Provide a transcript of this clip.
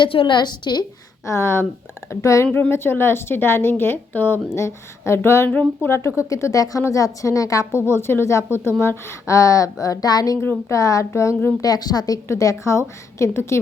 চলে আসছি ড্রয়িং রুমে, চলে আসছি ডাইনিংয়ে। তো ড্রয়িং রুম পুরাটুকু কিন্তু দেখানো যাচ্ছে না। এক আপু বলছিল যে আপু তোমার ডাইনিং রুমটা আর ড্রয়িং রুমটা একসাথে একটু দেখাও, কিন্তু কি।